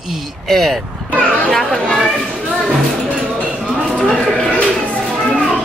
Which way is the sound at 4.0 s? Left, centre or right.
Centre.